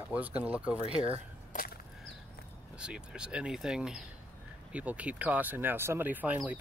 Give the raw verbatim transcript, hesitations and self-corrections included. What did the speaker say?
I was gonna look over here to see if there's anything people keep tossing. Now, somebody finally